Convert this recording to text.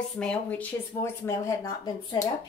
Voicemail, which his voicemail had not been set up.